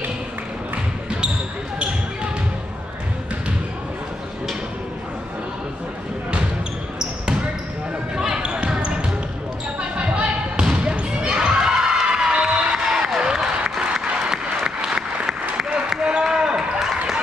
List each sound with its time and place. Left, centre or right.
8.2 s basketball bounce: centre
10.5 s basketball bounce: right
12.8 s music: centre
13.7 s applause: centre
16.0 s basketball bounce: right